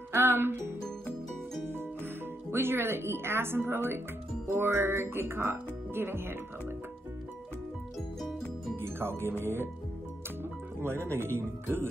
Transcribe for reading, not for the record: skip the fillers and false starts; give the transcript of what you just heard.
Would you rather eat ass in public or get caught giving head in public? Get caught giving head. Okay. Like, that nigga eating good.